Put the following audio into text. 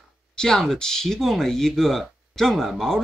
这样子提供了一个证了毛。